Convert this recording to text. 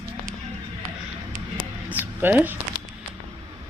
Super.